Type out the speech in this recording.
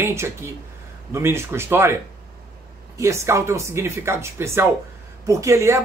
Aqui no Minis com História. E esse carro tem um significado especial porque ele é